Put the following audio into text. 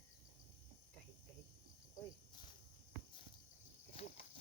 Kahig-kahig. Uy. Kahig.